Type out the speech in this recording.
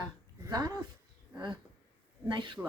Зараз знайшла.